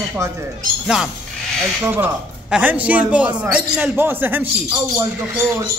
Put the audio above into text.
مفاجأة. نعم. الكبرى. اهم شيء البوس، عندنا البوس اهم شيء. أول دخول.